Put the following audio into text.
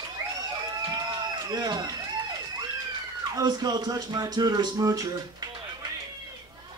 Yeah. That was called Touch My Tooter Smoocher.